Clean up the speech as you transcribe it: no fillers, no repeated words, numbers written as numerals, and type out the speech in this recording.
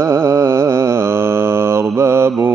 أرباب.